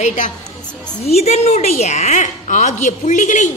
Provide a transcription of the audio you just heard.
ரைட்டா? இதனுடைய ஆகிய புள்ளிகளை.